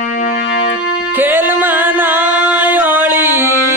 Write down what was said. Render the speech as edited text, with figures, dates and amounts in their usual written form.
खेल मनायोली।